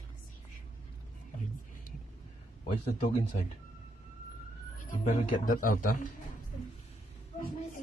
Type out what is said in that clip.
Why is the dog inside? You better get that out, huh?